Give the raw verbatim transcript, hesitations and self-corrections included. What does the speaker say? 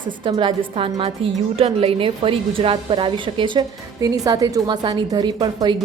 System રાજસ્થાનમાંથી U turn લઈને ફરી ગુજરાત પર આવી શકે છે. તેની સાથે ચોમાસાની ધરી પણ ફરી.